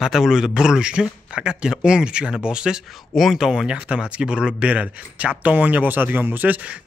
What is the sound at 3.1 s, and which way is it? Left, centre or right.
Speech, centre.